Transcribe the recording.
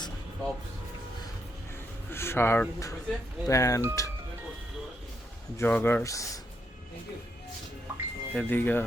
Shirt, pant, joggers. এদিকে।